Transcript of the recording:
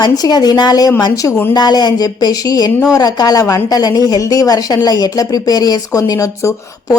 మంచిగా తినాలి, మంచిగా ఉండాలి అని చెప్పేసి ఎన్నో రకాల వంటలని హెల్దీ వర్షన్లో ఎట్లా ప్రిపేర్ చేసుకొని తినొచ్చు.